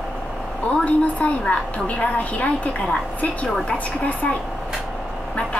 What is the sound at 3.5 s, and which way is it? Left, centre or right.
Speech, centre.